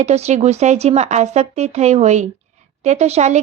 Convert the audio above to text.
તો શ્રી ગુસાઈજીમાં આસક્તિ થઈ હોય તે તો.